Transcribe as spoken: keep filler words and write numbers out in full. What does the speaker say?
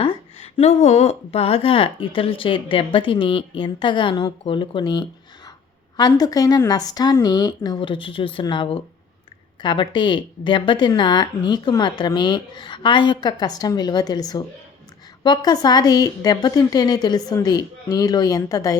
నువ్వు బాగా ఇతరులచే దెబ్బతిని ఎంతగానో కోలుకొని అందుకైన నష్టాన్ని నువ్వు రుచి చూస్తున్నావు. కాబట్టి దెబ్బతిన్న నీకు మాత్రమే ఆ యొక్క కష్టం విలువ తెలుసు. ఒక్కసారి దెబ్బతింటేనే తెలుస్తుంది నీలో ఎంత ధైర్యం.